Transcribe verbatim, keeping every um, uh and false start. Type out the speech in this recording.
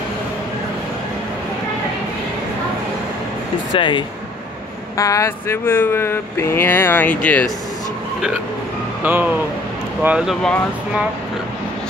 You say, I said we will be I just oh, for the was.